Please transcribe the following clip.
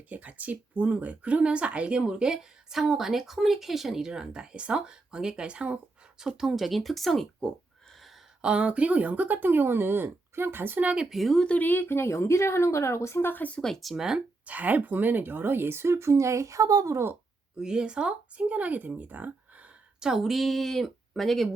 이렇게 같이 보는 거예요. 그러면서 알게 모르게 상호 간의 커뮤니케이션이 일어난다 해서 관객과의 상호 소통적인 특성이 있고, 그리고 연극 같은 경우는 그냥 단순하게 배우들이 그냥 연기를 하는 거라고 생각할 수가 있지만 잘 보면은 여러 예술 분야의 협업으로 의해서 생겨나게 됩니다. 자, 우리 만약에